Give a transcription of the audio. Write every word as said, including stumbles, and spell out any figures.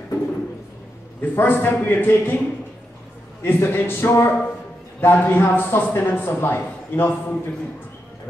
The first step we are taking is to ensure that we have sustenance of life, enough food to eat.